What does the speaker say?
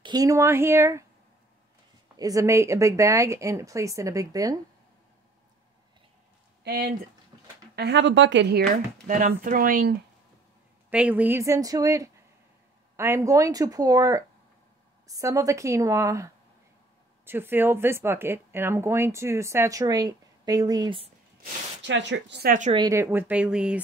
Quinoa here is a big bag and placed in a big bin. And I have a bucket here that I'm throwing bay leaves into it. I am going to pour some of the quinoa to fill this bucket, and I'm going to saturate bay leaves, saturate it with bay leaves.